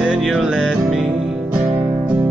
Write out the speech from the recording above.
Then you let me.